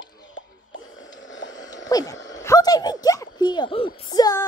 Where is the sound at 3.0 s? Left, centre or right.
Centre.